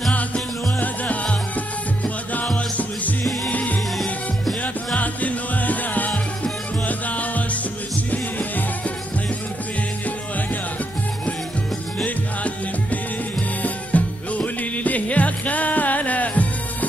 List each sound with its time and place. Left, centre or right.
0.7 s music: left
2.8 s music: left
4.9 s music: left
12.0 s music: left